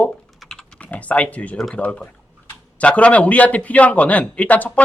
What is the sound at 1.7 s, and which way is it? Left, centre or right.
A man's voice, centre.